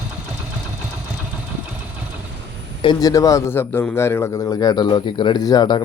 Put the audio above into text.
എഞ്ചിന്റെ ഭാഗത്ത് ശബ്ദങ്ങളും കാര്യങ്ങളൊക്കെ നിങ്ങൾ കേട്ടല്ലോ. കിക്കർ അടിച്ച് ചാട്ടാക്കണ.